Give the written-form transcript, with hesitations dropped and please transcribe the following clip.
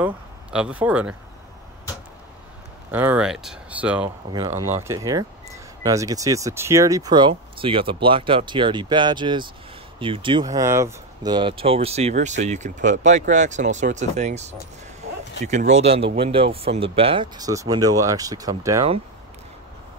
Of the 4Runner. All right, so I'm gonna unlock it here. Now, as you can see, it's the TRD Pro. So you got the blacked out TRD badges. You do have the tow receiver, so you can put bike racks and all sorts of things. You can roll down the window from the back, so this window will actually come down.